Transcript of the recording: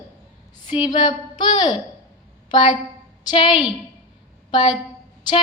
சிவப்பு, பச்சை, பச்சை.